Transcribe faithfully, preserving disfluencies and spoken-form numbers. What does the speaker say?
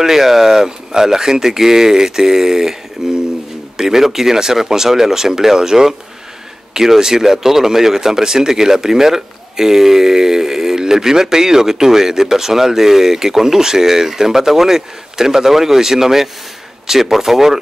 A, a la gente que este, primero quieren hacer responsable a los empleados. Yo quiero decirle a todos los medios que están presentes que la primer, eh, el primer pedido que tuve de personal de, que conduce el Tren Patagónico, Tren Patagónico diciéndome, che, por favor,